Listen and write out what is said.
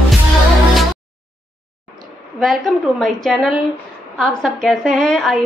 Welcome to my channel. आप सब कैसे हैं? आई